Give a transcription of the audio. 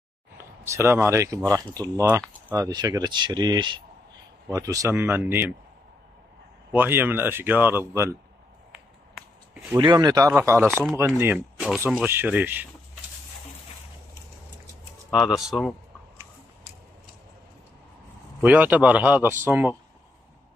السلام عليكم ورحمة الله. هذه شجرة الشريش وتسمى النيم، وهي من أشجار الظل. واليوم نتعرف على صمغ النيم أو صمغ الشريش. هذا الصمغ، ويعتبر هذا الصمغ.